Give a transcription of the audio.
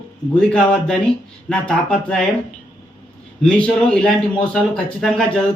గురి కావద్దని నా తాపత్రయం. మీషోలో ఇలాంటి మోసాలు ఖచ్చితంగా జరుగుతాయి.